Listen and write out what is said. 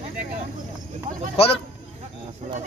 কত?